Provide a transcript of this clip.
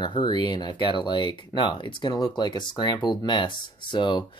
A hurry and I've got to like, no, it's going to look like a scrambled mess. So.